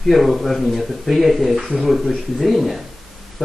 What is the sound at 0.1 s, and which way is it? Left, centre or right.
Speech, centre.